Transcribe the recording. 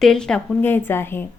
तेल टाकून घ्यायचं आहे.